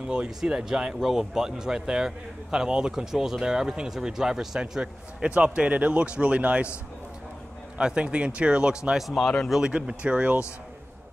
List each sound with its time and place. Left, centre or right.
0.0 s speech: centre
7.7 s speech: centre
9.0 s speech: centre
9.5 s speech: centre